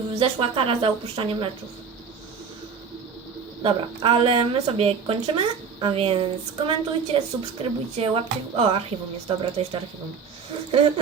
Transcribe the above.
Zeszła kara za opuszczanie meczów. Dobra, ale my sobie kończymy, a więc komentujcie, subskrybujcie, łapcie. O, archiwum jest, dobra, to jeszcze archiwum.